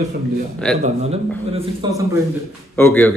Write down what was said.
എന്നാലും ഒരു 6000 range. Okay.